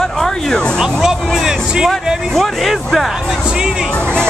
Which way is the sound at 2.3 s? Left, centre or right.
Centre.